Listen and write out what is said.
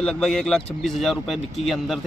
लगभग 1,26,000 रुपये डिक्की के अंदर थे।